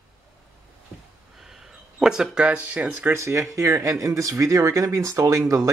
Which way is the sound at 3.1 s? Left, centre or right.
Right.